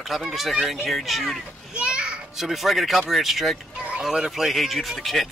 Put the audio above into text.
Clapping because they're hearing Hey Jude. So before I get a copyright strike, I'll let her play Hey Jude for the kids.